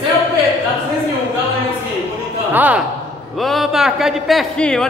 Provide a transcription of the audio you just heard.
É o Pedro, da 201, galerinhozinho, bonitão. Ah, vou marcar de pertinho.